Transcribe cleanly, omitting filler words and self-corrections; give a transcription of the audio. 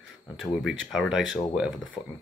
Until we reach paradise or whatever the fucking